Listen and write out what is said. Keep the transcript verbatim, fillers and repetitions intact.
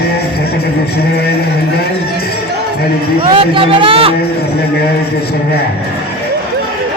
छत्रपती शिवरायांना वंदन आणि दीपप्रज्वलन करून आपल्या मेळाव्याची सुरुवात.